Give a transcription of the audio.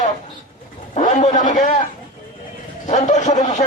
ಒಂದು ನಮಗೆ ಸಂತೋಷದ ವಿಷಯ.